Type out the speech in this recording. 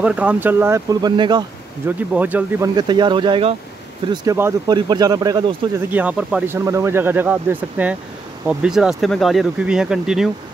पर काम चल रहा है पुल बनने का, जो कि बहुत जल्दी बनकर तैयार हो जाएगा। फिर उसके बाद ऊपर ऊपर जाना पड़ेगा दोस्तों। जैसे कि यहाँ पर पार्टीशन बने हुए जगह जगह आप देख सकते हैं, और बीच रास्ते में गाड़ियाँ रुकी हुई हैं कंटिन्यू।